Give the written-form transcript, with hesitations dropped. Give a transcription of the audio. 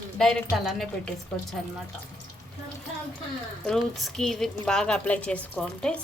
Direct అలానే పెట్టేసుకోవచ్చు అనమాట. రూట్స్కి ఇది బాగా అప్లై చేసుకుంటే.